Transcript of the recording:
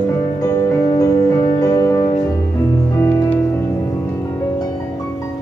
(no speech)